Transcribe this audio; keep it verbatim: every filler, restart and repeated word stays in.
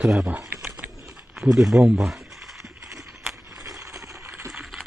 Треба. Буде бомба.